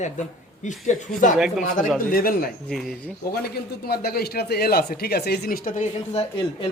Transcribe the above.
একদম স্ট্রেট সোজা, একদম সোজা, লেভেল নাই। জি জি জি। ওখানে কিন্তু তোমার দেখো স্ট্রেট আছে, এল আছে, ঠিক আছে। এই জিনিসটা থেকে এখান থেকে এল এল।